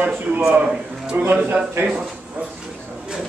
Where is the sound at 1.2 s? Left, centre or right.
Right.